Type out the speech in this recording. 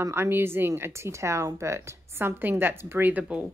I'm using a tea towel, but something that's breathable.